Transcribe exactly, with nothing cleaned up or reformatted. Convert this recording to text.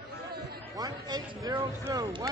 One eight zero two.